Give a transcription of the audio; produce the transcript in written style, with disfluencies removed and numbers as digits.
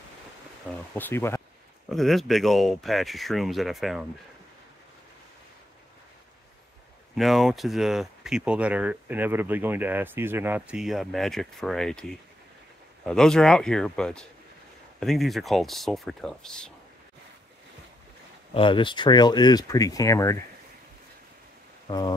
We'll see what happens. Look at this big old patch of shrooms that I found. No, to the people that are inevitably going to ask, these are not the magic variety. Those are out here, but I think these are called sulfur tufts. This trail is pretty hammered.